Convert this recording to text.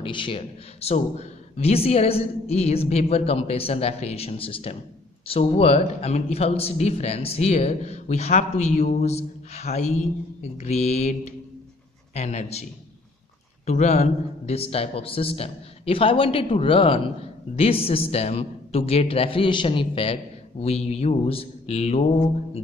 Shared. So VCRS is vapor compression refrigeration system. So what I mean, if I will see difference here, we have to use high grade energy to run this type of system. If I wanted to run this system to get refrigeration effect, we use low